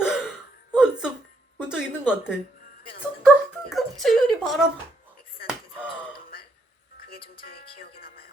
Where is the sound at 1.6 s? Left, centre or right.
Centre.